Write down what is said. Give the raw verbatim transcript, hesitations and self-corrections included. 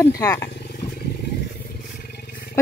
นค่ะ